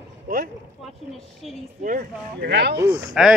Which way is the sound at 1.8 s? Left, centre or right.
Right.